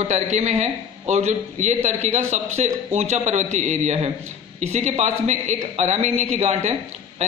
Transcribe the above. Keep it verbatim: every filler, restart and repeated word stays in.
Turkey में है और जो ये टर्की का सबसे ऊंचा पर्वतीय एरिया है। इसी के पास में एक आर्मेनिया की गांठ है।